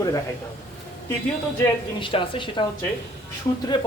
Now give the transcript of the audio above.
করে দেখাইতে হবে। তৃতীয়ত যে জিনিসটা আছে সেটা হচ্ছে সূত্রে।